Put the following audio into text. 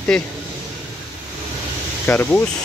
Carbus.